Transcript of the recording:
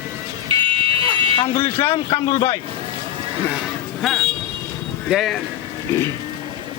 কামরুল ইসলাম কামরুল ভাই। হ্যাঁ।